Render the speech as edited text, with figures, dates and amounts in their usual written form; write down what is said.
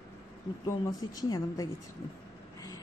Mutlu olması için yanımda getirdim.